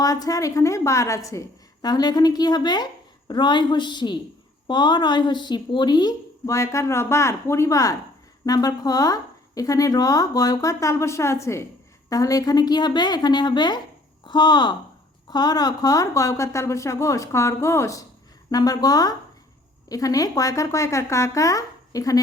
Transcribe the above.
আছে আর এখানে বার আছে, তাহলে এখানে কি হবে? রয় হস্যি, প রয় হস্যি পরি, বয়াকার রবার, পরিবার। নাম্বার খ, এখানে র গয়কার তালবস্যা আছে, তাহলে এখানে কি হবে? এখানে হবে খ, খ র খর, গয়কার তালবস্যা গোস, খরগোশ। নাম্বার গ, এখানে কয়কার কয়কার কাকা, এখানে।